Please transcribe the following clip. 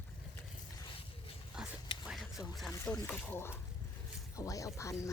เอาไว้สักสองสามต้นก็พอ เอาไว้เอาพันธุ์มา